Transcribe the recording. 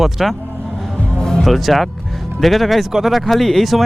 পথটা। তো যাক, দেখেছো গাইস কতটা খালি এই সময়।